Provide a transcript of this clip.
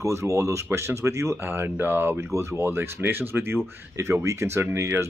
Go through all those questions with you, and we'll go through all the explanations with you. If you're weak in certain areas,